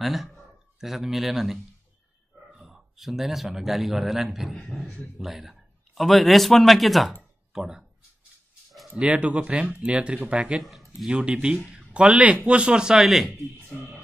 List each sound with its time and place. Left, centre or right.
0.0 s a man's voice: centre
7.5 s speech: centre
8.9 s speech: centre
10.6 s speech: centre
11.1 s speech: centre